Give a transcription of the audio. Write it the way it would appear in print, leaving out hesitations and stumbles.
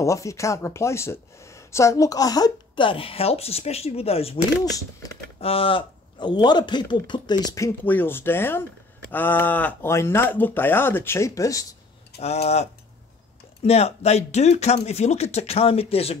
Off, you can't replace it. So look, I hope that helps, especially with those wheels. A lot of people put these pink wheels down. I know, look, they are the cheapest. Now, they do come, if you look at Tacomic, there's a